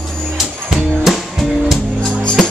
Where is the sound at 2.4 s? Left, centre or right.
Centre.